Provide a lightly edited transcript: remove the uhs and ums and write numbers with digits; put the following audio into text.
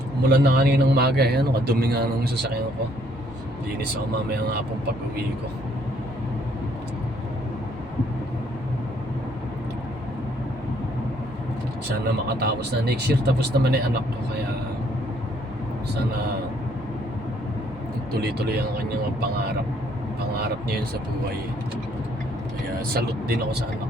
Umulan na kaninang umaga eh. Ano, kadumi nga ng sasakyan ko. Linis ako mamaya nga po pag-uwi ko. Sana makatapos na next year. Tapos naman yung anak ko. Kaya sana tuloy-tuloy ang kanyang pangarap. Pangarap niya yun sa buhay. Kaya salute din ako sa anak.